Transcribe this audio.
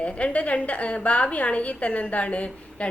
രണ്ട് രണ്ട് ഭാവിയാണെങ്കിൽ തന്നെ എന്താണ്?